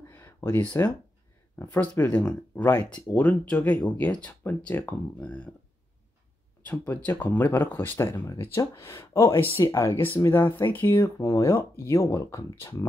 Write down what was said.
어디 있어요? First building은 right, 오른쪽에 여기에 첫 번째 건물이 바로 그것이다 이런 말이겠죠? Oh, I see. 알겠습니다. Thank you. 고마워요. You're welcome. 천만.